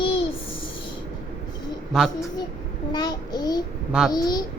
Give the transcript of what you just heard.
ভাত। ভাত।